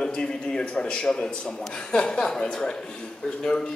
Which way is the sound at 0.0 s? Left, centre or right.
Centre.